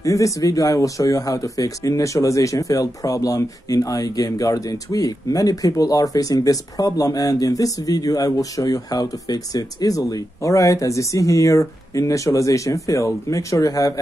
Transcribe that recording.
In this video, I will show you how to fix initialization failed problem in iGameGuardian Tweak. Many people are facing this problem, and in this video, I will show you how to fix it easily. Alright, as you see here, initialization failed. Make sure you have